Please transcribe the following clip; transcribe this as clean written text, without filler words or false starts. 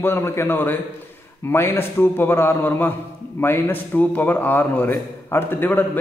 போது நம்மளுக்கு என்ன வரும்? -2 பவர் ஆர்னு வருமா? -2 பவர் ஆர்னு வரும். அடுத்து டிவைடட் பை.